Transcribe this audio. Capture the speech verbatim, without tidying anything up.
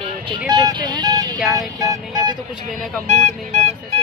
तो चलिए देखते हैं क्या है क्या नहीं। अभी तो कुछ लेने का मूड नहीं है, बस ऐसे।